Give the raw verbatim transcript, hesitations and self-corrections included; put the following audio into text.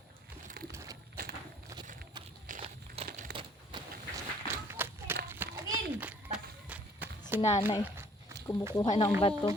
Si nanay, kumukuha ng bato.